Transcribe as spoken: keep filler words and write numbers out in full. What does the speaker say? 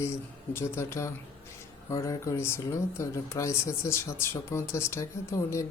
জুতাটা অর্ডার করেছিল, তো এটা প্রাইস হচ্ছে সাতশো পঞ্চাশ টাকা। তো উনি।